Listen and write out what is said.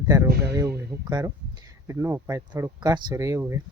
રોગ આવે એવું છે હુકારો, ન પાય થોડુંક કાચું રહે એવું છે.